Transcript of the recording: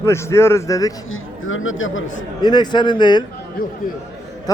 Diyoruz dedik. Hürmet yaparız. İnek senin değil. Yok değil.